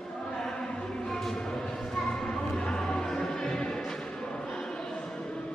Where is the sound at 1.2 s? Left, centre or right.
Centre.